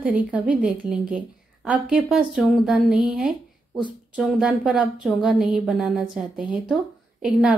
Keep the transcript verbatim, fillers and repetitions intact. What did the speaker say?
तरीका भी देख लेंगे। आपके पास चोंगदान नहीं है, उस चोंगदान पर आप चोंगा नहीं बनाना चाहते हैं तो एक।